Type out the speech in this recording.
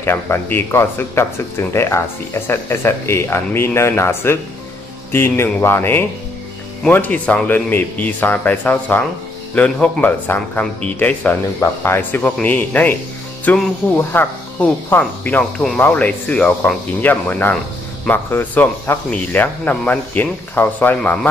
ထႅမ်ပၼ်တီႈၵေႃႉသိုၵ်း တပ်ႉသိုၵ်းၸိုင်ႈတႆး RCSS/SSA ဢၼ်မီးၼႂ်းၼႃႈသိုၵ်း တီႈ 1 ဝႃႈၼႆ။ မိူဝ်ႈဝၼ်းထီႉ 2 လိူၼ်မေႇ ပီ 2022 လိူၼ် 6 မႂ်ႇ 3 ၶမ်ႈ ပီတႆး 2116 ၼီႈၼႆႉ ၸုမ်းႁူႉႁၵ်ႉႁူႉၽွမ်ႉ ပီႈၼွင်ႉထုင်ႉမၢဝ်း လႆႈသိုဝ်ႉဢဝ်ၶွင်ၵိၼ်ယမ်ႉ မိူၼ်ၼင်ႇ မၢၵ်ႇၶိူဝ်သူမ်ႈ ၽၵ်းမီႇလႅင် ၼမ်ႉမၼ်းၵိၼ် ၶဝ်ႈသွႆး မႃႇမႃႉ